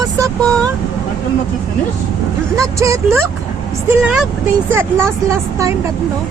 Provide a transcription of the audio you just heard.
What's up po? Until not you finish? Not yet. Look. Still have. They said last time, but no.